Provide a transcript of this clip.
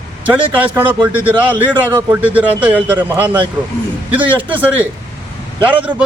ಚಳಿ ಕಾಯಿಸ್ಕೊಳಕ್ ಹೊರಟಿದ್ದೀರಾ, ಲೀಡರ್ ಆಗೋಕೆ ಹೊರಟಿದ್ದೀರಾ ಅಂತ ಹೇಳ್ತಾರೆ ಮಹಾನ್ ನಾಯಕರು. ಇದು ಎಷ್ಟು ಸರಿ? ಯಾರಾದರೂ.